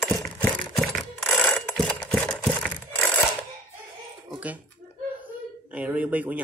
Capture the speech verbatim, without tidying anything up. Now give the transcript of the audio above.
Ok, này Ryobi của Nhật.